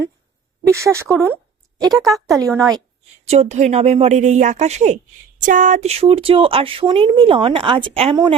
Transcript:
বিশ্বাস করুন, এটা কাকতালীয় নয়। 14ই নভেম্বরের এই আকাশে চাঁদ, সূর্য আর শনির মিলন আজ এমন।